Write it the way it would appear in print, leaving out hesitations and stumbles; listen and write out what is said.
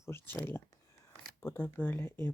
Fırçayla. Bu da böyle.